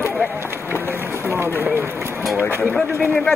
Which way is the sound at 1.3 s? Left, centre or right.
Right.